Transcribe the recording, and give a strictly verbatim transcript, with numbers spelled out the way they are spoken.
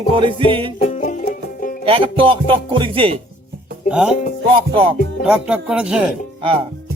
করেছি, এক টক টক করেছে। হ্যাঁ। টক টক। টক টক করেছে। হ্যাঁ।